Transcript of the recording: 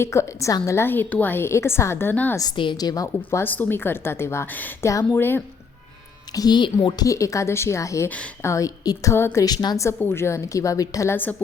एक चांगला हेतू आहे, एक साधना असते जेव्हा उपवास तुम्ही करता तेव्हा. त्यामुळे ही मोठी एकादशी आहे. इथं कृष्णाचं पूजन किंवा विठ्ठलाचं.